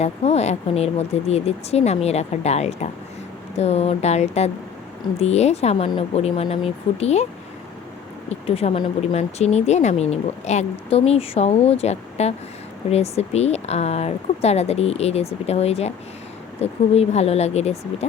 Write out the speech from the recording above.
দেখো এখন এর মধ্যে দিয়ে দিচ্ছি নামিয়ে রাখা ডালটা। তো ডালটা দিয়ে সামান্য পরিমাণ আমি ফুটিয়ে একটু সামান্য পরিমাণ চিনি দিয়ে নামিয়ে নিব। একদমই সহজ একটা রেসিপি আর খুব তাড়াতাড়ি এই রেসিপিটা হয়ে যায়। তো খুবই ভালো লাগে রেসিপিটা।